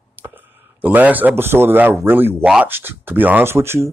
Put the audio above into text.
The last episode that I really watched, to be honest with you,